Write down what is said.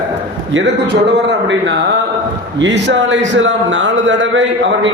எதுக்கு சொல்ல வர்றேன் அப்படின்னா, ஈசா அலைஹிஸ்ஸலாம் 4 தடவை அவர்கள்.